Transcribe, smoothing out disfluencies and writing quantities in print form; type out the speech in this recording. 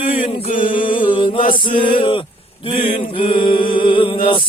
Düğün kınası, düğün kınası.